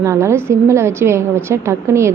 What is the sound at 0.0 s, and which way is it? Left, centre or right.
A woman's voice, centre.